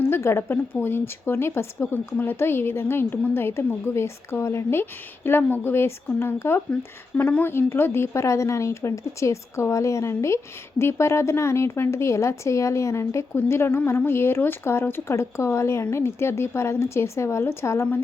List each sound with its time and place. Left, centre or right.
0.0 s a woman's voice: left
15.0 s a woman's voice: left